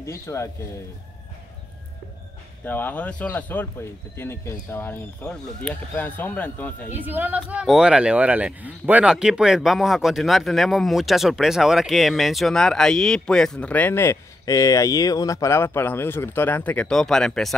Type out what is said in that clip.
Dicho a que trabajo de sol a sol, pues se tiene que trabajar en el sol. Los días que pegan sombra, entonces ahí. Y si uno no suda, no. Órale, órale. Bueno, aquí pues vamos a continuar. Tenemos muchas sorpresas ahora que mencionar. Allí pues René, allí unas palabras para los amigos suscriptores antes que todo para empezar.